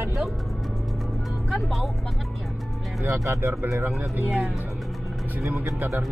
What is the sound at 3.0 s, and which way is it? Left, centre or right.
Speech, right.